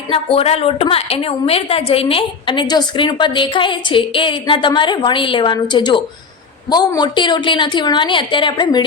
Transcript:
રીતના કોરા લોટમાં એને ઉમેરતા જઈને અને જો સ્ક્રીન ઉપર દેખાય છે એ રીતના તમારે વણી લેવાનું છે. જો બહુ મોટી રોટલી નથી વણવાની, અત્યારે આપણે.